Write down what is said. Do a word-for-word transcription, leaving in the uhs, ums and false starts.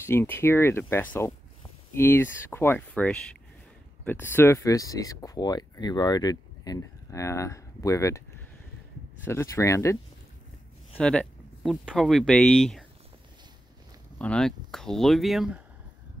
The interior of the basalt is quite fresh, but the surface is quite eroded and uh, weathered. So that's rounded. So that would probably be, I don't know, colluvium.